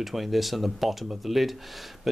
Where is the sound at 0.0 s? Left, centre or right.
Centre.